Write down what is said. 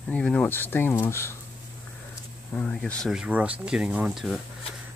And even though it's stainless, I guess there's rust getting onto it.